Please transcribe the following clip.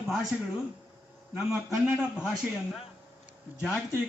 ಭಾಷೆಗಳು ನಮ್ಮ ಕನ್ನಡ ಭಾಷೆಯನ್ನು ಜಾಗತಿಕ.